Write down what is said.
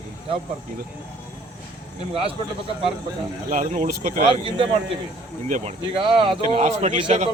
ಯಾವ ಪಾರ್ಕ್? ಇದು. ನಿಮ್ಗೆ ಹಾಸ್ಪಿಟ್ಲ್ ಬೇಕಾ, ಪಾರ್ಕ್ ಬೇಕಾ? ಅಲ್ಲ, ಅದನ್ನು ಉಳಿಸ್ಕೋತೀವಿ. ಪಾರ್ಕ್ ಹಿಂದೆ ಮಾಡ್ತೀವಿ. ಹಿಂದೆ ಮಾಡಿ. ಈಗ ಅದು ಹಾಸ್ಪಿಟ್ಲ್ ಇದ್ದಾಗ.